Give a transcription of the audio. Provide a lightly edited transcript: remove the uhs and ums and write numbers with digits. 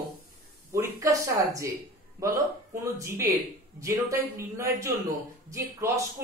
পরীক্ষার সাহায্যে বলো, কোন জীবের জেনোটাইপ নির্ণয়ের জন্য যে ক্রস।